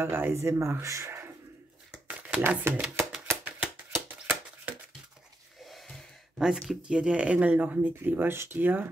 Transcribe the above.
Reise machst. Klasse. Was gibt dir der Engel noch mit, lieber Stier?